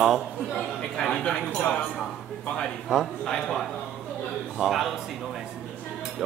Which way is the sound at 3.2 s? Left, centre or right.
Centre.